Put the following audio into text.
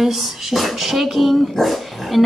She starts shaking, and